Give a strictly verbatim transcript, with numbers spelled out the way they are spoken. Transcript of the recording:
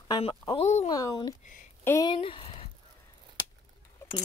I'm all alone in.